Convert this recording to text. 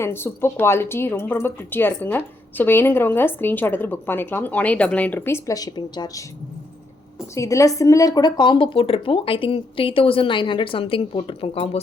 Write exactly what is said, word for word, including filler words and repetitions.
And super quality ரொம்ப ரொம்ப ப்ரிட்டியாக இருக்குங்க. ஸோ வேணுங்கிறவங்க ஸ்க்ரீன்ஷாட் எடுத்து புக் பண்ணிக்கலாம். One eight double nine rupees plus shipping charge. So இதில் சிமிலர் கூட காம்போ போட்டிருப்போம். I think three thousand nine hundred something போட்டிருப்போம் காம்போ.